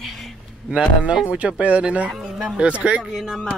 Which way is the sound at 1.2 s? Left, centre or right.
Right.